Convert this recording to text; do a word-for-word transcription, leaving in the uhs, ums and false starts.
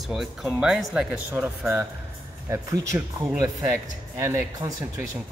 So it combines like a sort of a, a preacher curl effect and a concentration.